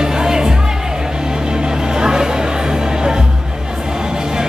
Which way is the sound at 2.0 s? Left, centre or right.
Centre.